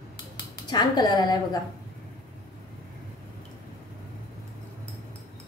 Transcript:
छान कलर आलाय बघा.